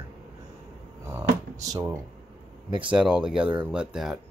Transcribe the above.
So mix that all together and let that